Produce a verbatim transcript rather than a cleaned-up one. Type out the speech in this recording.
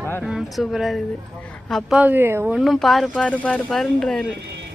ம், சூப்பராக இருக்குது. அப்பாவுக்கு ஒன்றும் பாரு பாரு பாரு பாருன்றாரு.